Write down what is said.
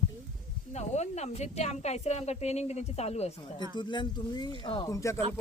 ना, ओन ना, म्हणजे ते आमकां आयसर आमकां ट्रेनींग बी तेंची चालू आसता. तेतूंतल्यान तुमी तुमच्या.